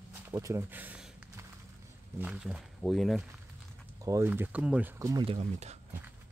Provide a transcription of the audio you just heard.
고추는 이제 오이는 거의 이제 끝물 돼갑니다.